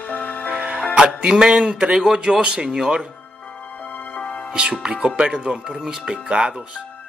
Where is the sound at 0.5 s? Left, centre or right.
Right.